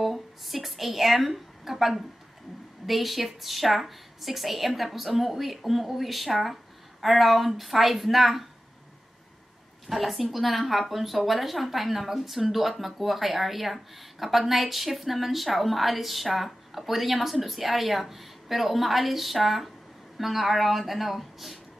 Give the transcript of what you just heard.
6 a.m. Kapag day shift siya, 6 a.m. Tapos umuwi siya around 5 na. Alas 5 na ng hapon. So, wala siyang time na magsundo at magkuha kay Arya. Kapag night shift naman siya, umaalis siya. Pwede niya masundo si Arya. Pero umaalis siya mga around, ano,